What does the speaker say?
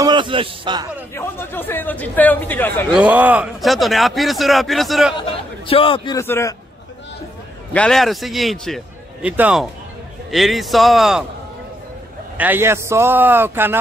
日本の女性の実態を見てください。うお、ちゃんとね、アピールする、アピールする。超アピールする。Galera, é o seguinte. Então, ele só... Aí é só o canal.